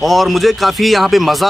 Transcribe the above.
और मुझे काफ़ी यहाँ पे मज़ा।